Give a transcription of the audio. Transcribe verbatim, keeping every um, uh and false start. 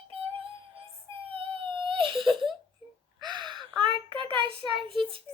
Arkadaşlar, hiçbir